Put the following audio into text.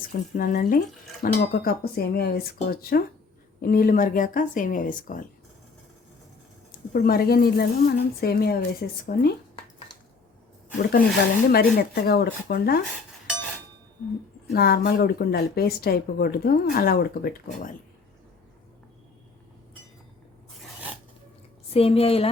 వేసుకుంటున్నానండి. మనం ఒక కప్పు సేమియా వేసుకోవచ్చు. నీళ్ళు మరిగాక సేమియా వేసుకోవాలి. ఇప్పుడు మరిగే నీళ్ళలో మనం సేమియా వేసేసుకొని ఉడకనివ్వాలండి. మరీ మెత్తగా ఉడకకుండా నార్మల్గా ఉడికి ఉండాలి, పేస్ట్ అయిపోకూడదు. అలా ఉడకబెట్టుకోవాలి. సేమియా ఇలా.